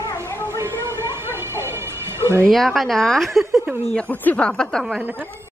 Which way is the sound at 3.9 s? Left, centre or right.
Centre.